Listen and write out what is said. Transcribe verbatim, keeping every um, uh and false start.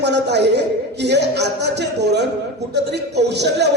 म्हणत आहे की हे आताचे धोरण कुठंतरी कौशल्य.